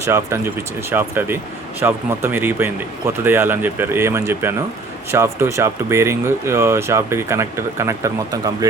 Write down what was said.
Shaft అని చూపించి, shaft అది షాఫ్ట్ మొత్తం ఇరిగిపోయింది, కొత్తది వేయాలని చెప్పారు. ఏమని చెప్పాను, షాఫ్ట్ బేరింగ్, షాఫ్ట్కి కనెక్టర్ మొత్తం కంప్లీట్.